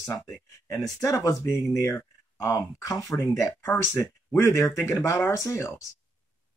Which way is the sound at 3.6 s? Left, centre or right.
Left.